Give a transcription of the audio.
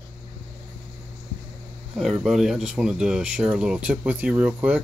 Hi everybody, I just wanted to share a little tip with you real quick.